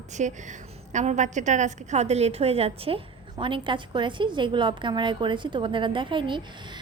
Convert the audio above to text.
হচ্ছে আমার বাচ্চাটার আজকে খাওয়াতে লেট হয়ে যাচ্ছে। অনেক কাজ করেছি যেগুলো অফ ক্যামেরায় করেছি, তোমাদের আর দেখাইনি।